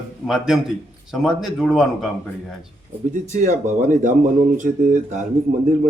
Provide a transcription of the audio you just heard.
માધ્યમથી સમાજને જોડવાનું કામ કરી રહ્યા છીએ. અભિજીતસિંહ, આ ભવાની ધામ બનવાનું છે તે ધાર્મિક મંદિર.